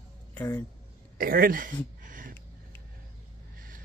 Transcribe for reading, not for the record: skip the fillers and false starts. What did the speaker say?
Aaron. Aaron?